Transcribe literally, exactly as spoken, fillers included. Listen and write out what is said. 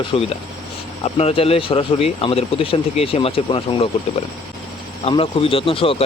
সুবিধা। আপনারা চাইলে সরাসরি আমাদের প্রতিষ্ঠান থেকে এসে মাছের পোনা সংগ্রহ করতে পারেন। আমরা খুবই যত্ন সহকারে।